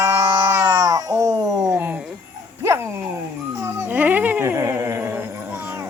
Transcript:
โอม เพียง